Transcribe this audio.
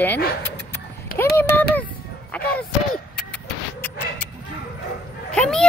In. Come here, mamas. I gotta see. Come here.